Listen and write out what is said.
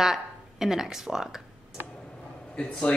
That in the next vlog. It's like.